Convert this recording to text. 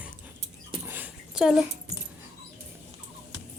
চলো।